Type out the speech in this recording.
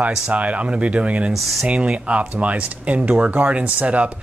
Side, I'm going to be doing an insanely optimized indoor garden setup.